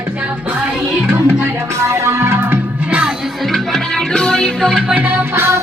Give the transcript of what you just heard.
पायी घुंगरवाळा, राजस रुपडा डोई टोपडा.